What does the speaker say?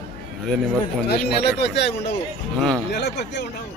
అదే number phone చేసి నెలకు వస్తే అవి ఉండవు. నెలకు వస్తే ఉండవు.